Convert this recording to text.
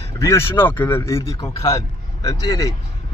Vieux schnock, Eddie Cochran، فهمتيني؟